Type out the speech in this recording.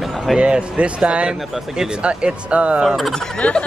Okay? Yes, this time na to, sa gilid. It's Forward.